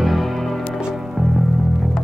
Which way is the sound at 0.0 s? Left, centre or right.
Centre.